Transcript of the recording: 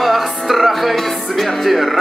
Страха и смерти.